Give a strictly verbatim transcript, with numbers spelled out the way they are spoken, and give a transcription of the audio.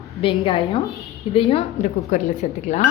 வெங்காயம் இதையும் இந்த குக்கரில் சேர்த்துக்கலாம்.